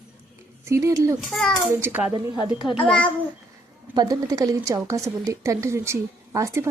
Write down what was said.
సీనియర్ల నుంచి కాదని అధికారుల పదోన్నతి కలిగించే అవకాశం ఉంది. తండ్రి నుంచి ఆస్తి.